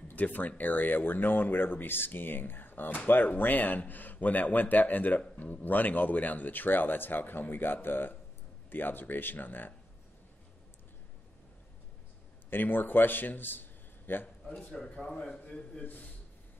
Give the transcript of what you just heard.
Different area where no one would ever be skiing. But it ran, when that went, that ended up running all the way down to the trail. That's how come we got the observation on that. Any more questions? Yeah? I just got a comment. It's